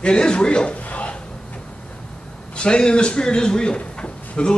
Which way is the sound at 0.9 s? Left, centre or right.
Left.